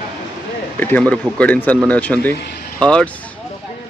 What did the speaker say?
ଏଠି ଆମର ଭୁକ୍କଡ଼ ଇନସାନ ମାନେ ଅଛନ୍ତି। ହର୍ସ।